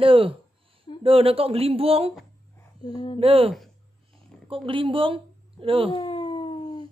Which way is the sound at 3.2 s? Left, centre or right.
Right.